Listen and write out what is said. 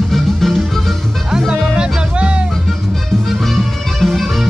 Anda borracho, güey.